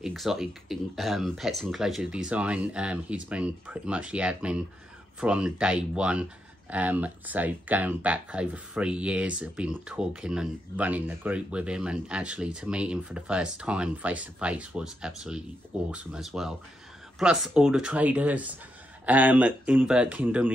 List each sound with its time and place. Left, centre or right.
0.0 s speech: centre